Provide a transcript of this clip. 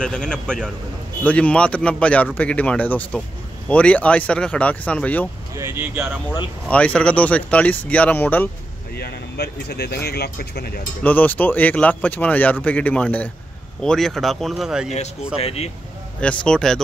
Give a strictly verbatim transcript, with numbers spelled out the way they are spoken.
दे देंगे नब्बे हजार रुपये। लो जी, मात्र नब्बे हजार रुपये की डिमांड है दोस्तों। और ये आइसर का खड़ा किसान भाइयों। ये है जी ग्यारह मॉडल। आइसर का दो सौ इकतालीस, ग्यारह मॉडल। हरियाणा नंबर, इसे दे देंगे एक लाख पचपन हजार रुपये। लो दोस्तों, एक लाख पचपन हजार रुपये की डिमांड है। और ये खड़ा कौन सा है जी? एस्कोर्ट है जी। एस्कोर्ट है।